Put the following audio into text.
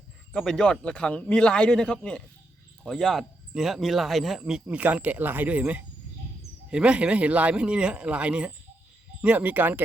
ก็เป็นยอดระฆังมีลายด้วยนะครับเนี่ย ขออนุญาตนี่ฮะมีลายนะฮะมีการแกะลายด้วยเห็นไหม เห็นไหมเห็นไหมเห็นลายไหมนี่เนี่ยลายนี่ฮะ เนี่ยมีการแกะ